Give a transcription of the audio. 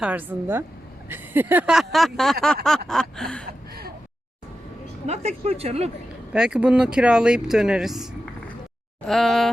Tarzında. Not take picture, look. Belki bunu kiralayıp döneriz. Aa,